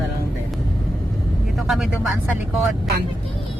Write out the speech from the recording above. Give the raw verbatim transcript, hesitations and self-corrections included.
Na lang din. Dito kami dumaan sa likod.